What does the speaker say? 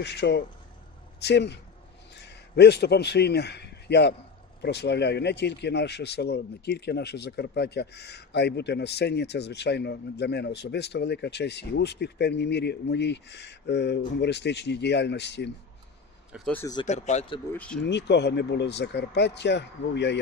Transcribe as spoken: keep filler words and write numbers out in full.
Що цим виступом своїм я прославляю не тільки наше село, не тільки наше Закарпаття, а й бути на сцені. Це, звичайно, для мене особисто велика честь і успіх в певній мірі в моїй е, гумористичній діяльності. А хтось із Закарпаття був ще? Нікого не було з Закарпаття, був я.